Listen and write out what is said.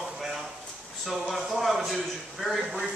About. So what I thought I would do is just very briefly.